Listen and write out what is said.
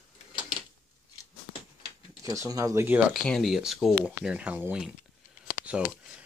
Because sometimes they give out candy at school during Halloween. So.